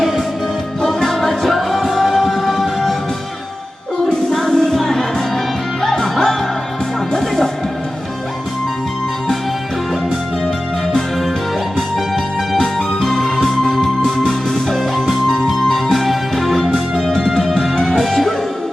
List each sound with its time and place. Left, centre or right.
0.9 s music: centre
1.9 s music: centre
4.3 s music: centre
12.5 s music: centre
17.0 s music: left